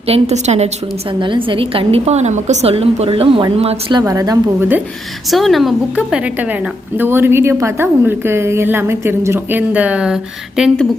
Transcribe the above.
10th standard ஸ்டூடெண்ட்ஸாக இருந்தாலும் சரி, கண்டிப்பாக நமக்கு சொல்லும் பொருளும் 1 மார்க்ஸில் வரதான் போகுது. ஸோ நம்ம புக்கை பெரட்ட வேணாம். இந்த ஒரு வீடியோ பார்த்தா உங்களுக்கு எல்லாமே தெரிஞ்சிடும். எந்த 10th.